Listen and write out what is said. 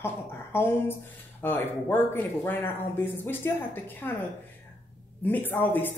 homes, if we're working, if we're running our own business, we still have to kind of mix all these